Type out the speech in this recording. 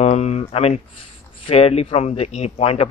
I mean, fairly from the point of